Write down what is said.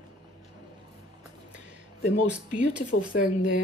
The most beautiful thing